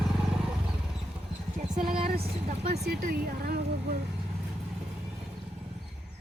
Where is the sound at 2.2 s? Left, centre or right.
Right.